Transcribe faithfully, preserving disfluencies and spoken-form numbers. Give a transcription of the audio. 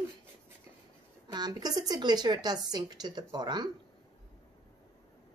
Um, because it's a glitter, it does sink to the bottom.